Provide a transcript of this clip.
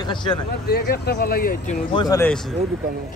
খাসিয়া নাই। তোমার ব্যাগ একটা ফালাই আইছেন। কই ফালাই আইছি? ও দোকানো।